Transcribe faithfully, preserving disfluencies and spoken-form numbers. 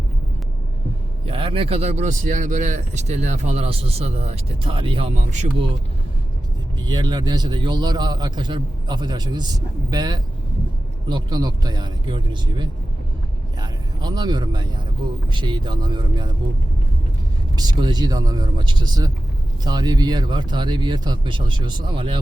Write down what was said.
Ya her ne kadar burası yani böyle işte levhalar asılsa da işte tarihi hamam şu bu bir yerler dense de yollar arkadaşlar affedersiniz B nokta nokta yani gördüğünüz gibi. Yani anlamıyorum ben yani bu şeyi de anlamıyorum yani bu psikolojiyi de anlamıyorum açıkçası. Tarihi bir yer var. Tarihi bir yer tanıtmaya çalışıyorsun ama.